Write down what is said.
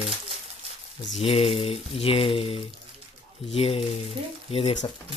ये देख सकते।